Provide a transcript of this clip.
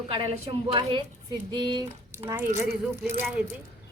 काढायला शंभू आहे, सिद्धी नाही, घरी झोपलेली आहे ती.